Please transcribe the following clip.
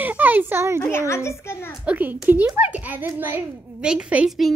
I saw her do it. Okay, I'm just gonna. Okay, can you like edit my big face being